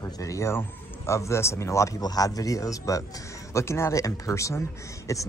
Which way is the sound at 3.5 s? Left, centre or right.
Left.